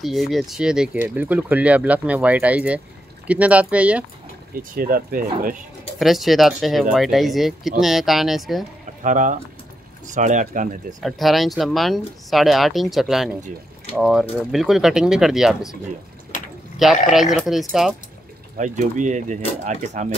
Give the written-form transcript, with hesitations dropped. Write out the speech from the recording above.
ये भी अच्छी है, देखिए बिल्कुल खुले अबलख में वाइट आइज है। कितने दांत पे है ये? ये 6 दांत पे है, फ्रेश। फ्रेश 6 दांत पे है, वाइट आइज है। कितने कान है इसके? 18 8.5 कान रहते हैं। 18 इंच लंबान, 8.5 इंच चकलान है जी। और बिल्कुल कटिंग भी कर दिया आप इसकी। जी। क्या प्राइस रख रहे हैं इसका आप? भाई जो भी है जो है आके सामने।